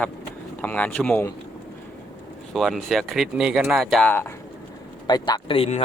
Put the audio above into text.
ครับทำงานชั่วโมง ส่วนเสียคริสนี่ก็น่าจะ ไปตักดินครับ